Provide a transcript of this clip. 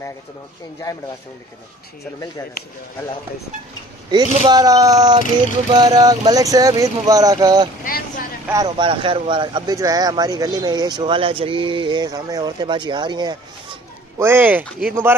मैं चलो एंजॉयमेंट वास्ते लिखे। चलो मिलते हैं, अल्लाह हाफिज़। ईद मुबारक, ईद मुबारक मलिक साहब, ईद मुबारक। खैर मुबारक, खैर मुबारक। अभी जो है हमारी गली में ये शुगल है जरी, ये सामने औरतें बाजी आ रही हैं। ओए ईद मुबारक।